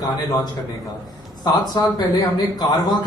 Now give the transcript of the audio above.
गाने लॉन्च करने का। 7 साल पहले हमने कारवां।